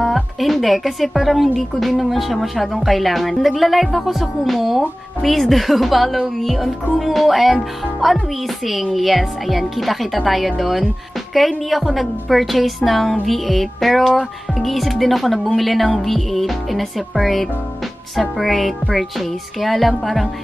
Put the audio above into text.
Hindi, kasi parang hindi ko din naman siya masyadong kailangan. Nagla-live ako sa Kumu. Please do follow me on Kumu and on WeSing. Yes, ayan, kita-kita tayo doon. Kaya hindi ako nag-purchase ng V8, pero nag-iisip din ako na bumili ng V8 in a separate purchase. Kaya lang parang